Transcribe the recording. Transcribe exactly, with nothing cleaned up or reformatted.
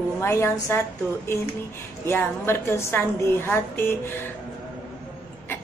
Rumah yang satu ini yang berkesan di hati.